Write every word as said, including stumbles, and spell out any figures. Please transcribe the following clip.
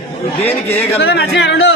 దేనికి వేయగలుగుతాను?